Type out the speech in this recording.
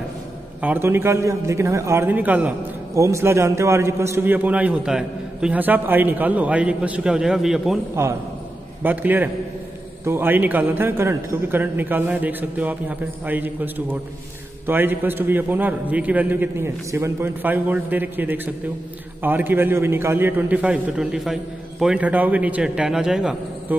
Are तो निकाल लिया, लेकिन हमें आर नहीं निकालना। ओम्स लॉ जानते हो, R is equals to V upon I होता है, तो यहाँ से आप आई निकाल लो। I equals to क्या हो जाएगा, we upon are. बात क्लियर है। तो आई निकालना था करंट, क्योंकि करंट निकालना है, देख सकते हो आप यहाँ पे I is equals to what, तो I is equals to V upon R। V की वैल्यू कितनी है, 7.5 वोल्ट दे रखी है, देख सकते हो। आर की वैल्यू अभी निकाली है 25, तो 25 पॉइंट हटाओगे नीचे 10 आ जाएगा, तो।